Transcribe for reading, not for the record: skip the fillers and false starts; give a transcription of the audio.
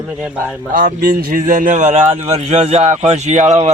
આ બિન સિઝને વરસાદ વરસ્યો છે, આખો શિયાળો.